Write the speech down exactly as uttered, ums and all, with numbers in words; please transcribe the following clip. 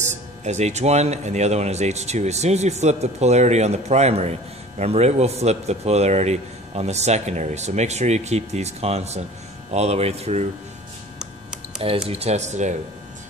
As H one and the other one as H two. As soon as you flip the polarity on the primary, remember it will flip the polarity on the secondary. So make sure you keep these constant all the way through as you test it out.